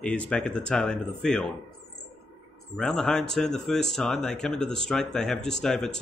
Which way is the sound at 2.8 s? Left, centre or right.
Centre.